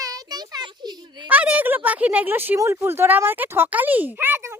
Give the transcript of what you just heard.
আরে এগুলো পাখি না, এগুলো শিমুল ফুল। তোরা আমাকে ঠকালি। হ্যাঁ।